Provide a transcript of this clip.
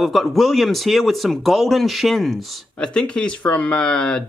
We've got Williams here with some golden shins. I think he's from